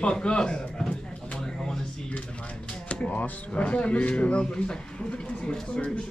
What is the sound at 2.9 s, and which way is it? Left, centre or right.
Speech, left.